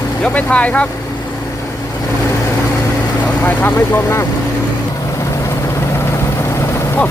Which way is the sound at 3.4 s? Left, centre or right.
Left.